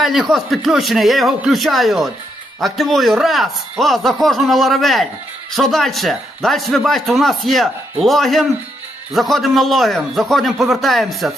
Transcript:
Хост підключений, я його включаю. Активую. Раз. О, заходжу на Laravel. Що далі? Далі ви бачите, у нас є логін. Заходимо на логін, заходимо, повертаємося.